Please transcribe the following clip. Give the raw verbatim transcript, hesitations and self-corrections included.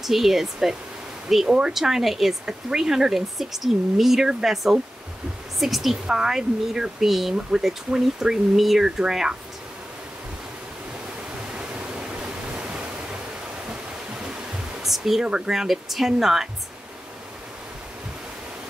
T is, but the Ore China is a three hundred sixty meter vessel, sixty-five meter beam with a twenty-three meter draft. Speed over ground of ten knots.